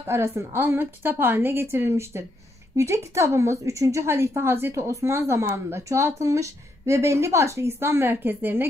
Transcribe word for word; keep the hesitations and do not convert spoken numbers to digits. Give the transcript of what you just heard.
Arasına alınıp kitap haline getirilmiştir. Yüce kitabımız üçüncü Halife Hazreti Osman zamanında çoğaltılmış ve belli başlı İslam merkezlerine